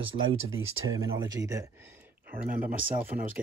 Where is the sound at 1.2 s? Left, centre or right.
Centre.